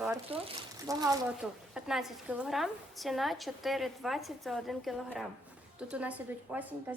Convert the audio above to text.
Сорту. Вага лоту 15 кг, ціна 4,20 за 1 кг. Тут у нас ідуть осінь та